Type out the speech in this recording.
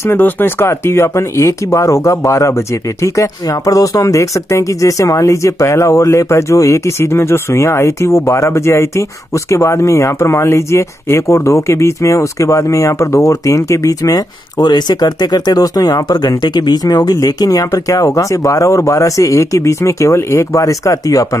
इसमें दोस्तों इसका अतिव्यापन एक ही बार होगा 12 बजे पे, ठीक है। यहाँ पर दोस्तों हम देख सकते हैं कि जैसे मान लीजिए पहला ओवरलैप है जो एक ही सीध में जो सुइयां आई थी वो 12 बजे आई थी। उसके बाद में यहाँ पर मान लीजिए 1 और 2 के बीच में, उसके बाद में यहाँ पर 2 और 3 के बीच में, और ऐसे करते करते दोस्तों यहाँ पर घंटे के बीच में होगी। लेकिन यहाँ पर क्या होगा, 12 और 12 से 1 के बीच में केवल एक बार इसका अतिव्यापन।